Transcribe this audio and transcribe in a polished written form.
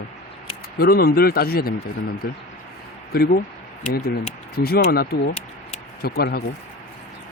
요런 놈들을 따주셔야 됩니다. 이런 놈들. 그리고 얘네들은 중심화만 놔두고 적과를 하고.